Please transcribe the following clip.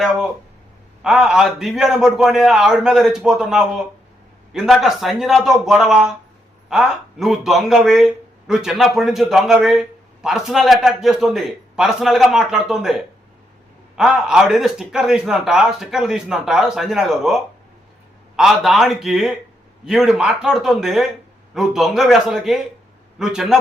ఆ దివ్యాన్ని పట్టుకొని ఆవిడ మీద రెచ్చిపోతున్నావు. ఇందాక సంజనతో గొడవ, నువ్వు దొంగవి, నువ్వు చిన్నప్పటి నుంచి దొంగవి, పర్సనల్ అటాక్ చేస్తుంది, పర్సనల్గా మాట్లాడుతుంది. ఆవిడేదో స్టిక్కర్ తీసిందంట, స్టిక్కర్లు తీసిందంట సంజన గారు. ఆ దానికి ఈవిడ మాట్లాడుతుంది, నువ్వు దొంగవి అసలుకి, నువ్వు చిన్న.